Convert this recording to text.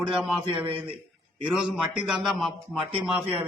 బూడిద మాఫియా పోయింది. ఈరోజు మట్టి దందా మట్టి మాఫియా.